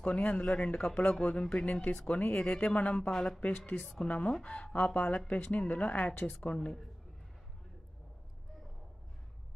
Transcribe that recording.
అందులో 2 కప్పుల గోధుమ పిండిని తీసుకొని ఏదైతే మనం పాలక్ పేస్ట్ తీసుకున్నామో ఆ పాలక్ పేస్ట్ని ఇందులో యాడ్ చేసుకోండి.